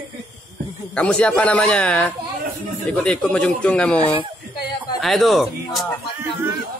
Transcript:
Kamu siapa namanya? Ikut-ikut mencungcung kamu. Ayo tuh.